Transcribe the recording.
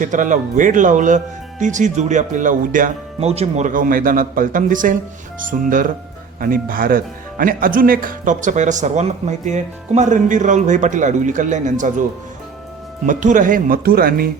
क्षेत्राला वेड लावलं, तीच ही जोडी आपल्याला उद्या मौजे मोरगाव मैदानात पलताना दिसेल, सुंदर आणि भारत. आणि अजून एक टॉपचा पायरा सर्वांनाच माहिती आहे, कुमार रणवीर राहुल भाई पाटील आडिवली कल्याण यांचा जो मथुर आहे, मथुर आणि.